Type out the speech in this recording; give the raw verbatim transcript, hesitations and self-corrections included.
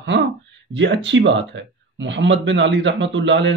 हाँ, ये अच्छी बात है। मोहम्मद बिन अली रहमतुल्लाह।